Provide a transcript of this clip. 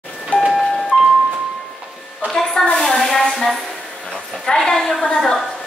お客様にお願いします。階段横など。